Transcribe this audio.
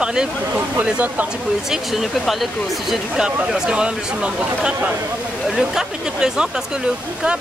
Parler pour les autres partis politiques, je ne peux parler qu'au sujet du CAP, parce que moi-même je suis membre du CAP. Le CAP était présent parce que le CAP